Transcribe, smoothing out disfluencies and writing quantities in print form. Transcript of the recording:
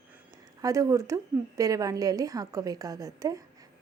ಅದು ಹುರಿದು ಬೇರೆ ಬಾಣಲಿಯಲ್ಲಿ ಹಾಕ್ಕೋಬೇಕಾಗತ್ತೆ.